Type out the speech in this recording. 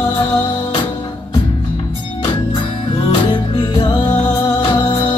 ओरे पिया।